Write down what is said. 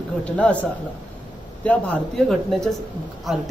घटना आसा त्या भारतीय घटनेच्या.